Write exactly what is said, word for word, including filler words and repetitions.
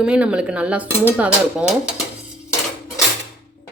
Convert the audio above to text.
நம்மளுக்கு நல்லா ஸ்மூத்தாக தான் இருக்கும்.